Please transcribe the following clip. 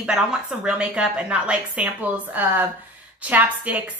But I want some real makeup and not like samples of chapsticks.